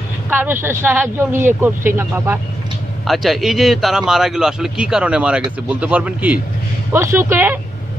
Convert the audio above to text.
কারো সাহায্য নিয়ে করছি না বাবা। আচ্ছা, এই যে তারা মারা গেল, আসলে কি কারণে মারা গেছে বলতে পারবেন কি? অসুখে।